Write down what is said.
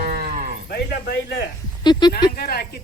ಬೈಲ ಬೈಲ नांगर आकी.